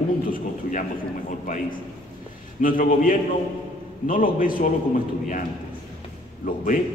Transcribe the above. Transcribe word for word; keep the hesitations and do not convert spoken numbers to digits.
Juntos construyamos un mejor país. Nuestro gobierno no los ve solo como estudiantes, los ve.